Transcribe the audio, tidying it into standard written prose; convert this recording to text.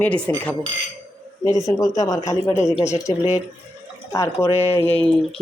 Medicine খাবো। Medicine বলতে আমার খালি পেটে যে গ্যাসের ট্যাবলেট, তারপরে এই।